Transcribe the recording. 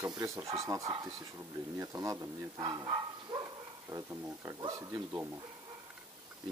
Компрессор 16 тысяч рублей. Мне это надо, мне это не надо. Поэтому как бы сидим дома.